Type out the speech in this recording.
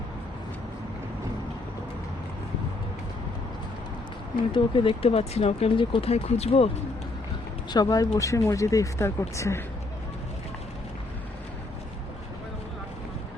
আমি তো ওকে দেখতে পাচ্ছি না, ওকে আমি যে কোথায় খুঁজবো? সবাই বসে মসজিদে ইফতার করছে।